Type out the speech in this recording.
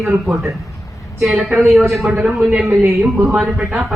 Report. Chelakkara നിയോജക മണ്ഡലം മുൻ MLA-യും ബഹുമാനപ്പെട്ട.